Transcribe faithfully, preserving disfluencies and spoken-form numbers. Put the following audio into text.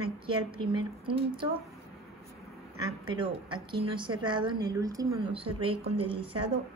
Aquí al primer punto, ah, pero aquí no he cerrado, en el último no cerré con deslizado.